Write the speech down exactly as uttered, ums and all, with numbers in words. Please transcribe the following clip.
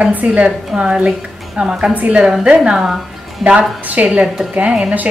Concealer like ஆமாம் கன்சீலரை வந்து நான் டார்க் ஷேடில் எடுத்திருக்கேன். என்ன ஷேட்?